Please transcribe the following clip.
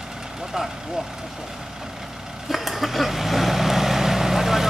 Вот так, вот, пошел. Давай, давай, давай.